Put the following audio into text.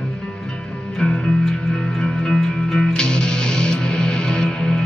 (no speech)